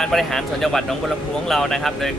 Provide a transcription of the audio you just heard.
การบริหารส่วนจังหวัดหนองบัวลำภูของเรานะครับ โดย